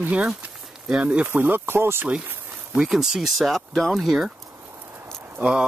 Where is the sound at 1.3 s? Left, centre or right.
Right.